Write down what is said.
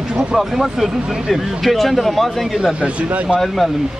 Ki, bu problem var, sözün düzünü deyim. Keçən dəfə mənə zəng elədilər ki, İsmail müəllim.